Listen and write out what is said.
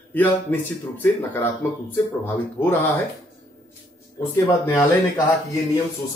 यह निश्चित रूप से नकारात्मक रूप से प्रभावित हो रहा है। उसके बाद न्यायालय ने कहा कि ये नियम सोशल